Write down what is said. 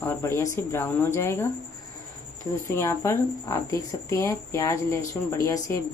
और बढ़िया से ब्राउन हो जाएगा। तो दोस्तों यहाँ पर आप देख सकते हैं प्याज लहसुन बढ़िया से।